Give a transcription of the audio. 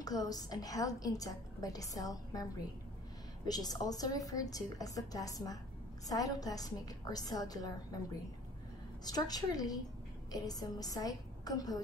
Enclosed and held intact by the cell membrane, which is also referred to as the plasma, cytoplasmic, or cellular membrane. Structurally, it is a mosaic composed